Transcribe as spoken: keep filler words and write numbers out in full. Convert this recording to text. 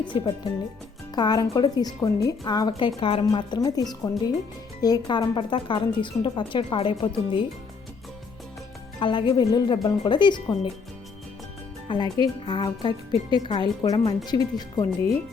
Mixie పట్టండి. కారం కూడా తీసుకోండి. ఆవకాయ కారం మాత్రమే తీసుకోండి. ఏ కారం పడితే ఆ కారం తీసుకుంటే పచ్చడి పాడైపోతుంది. అలాగే వెల్లుల్లి రెబ్బలను కూడా తీసుకోండి. అలాగే ఆవకాయకి పెట్టే కాయలు కూడా మంచివి తీసుకోండి.